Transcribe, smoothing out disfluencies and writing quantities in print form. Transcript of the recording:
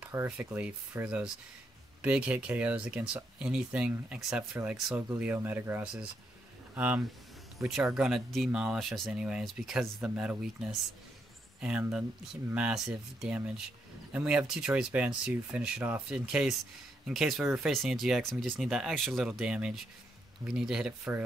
Perfectly for those big hit KOs against anything except for like Solgaleo Metagrosses, which are going to demolish us anyways because of the meta weakness and the massive damage. And we have two choice bands to finish it off in case we were facing a GX and we just need that extra little damage. We need to hit it for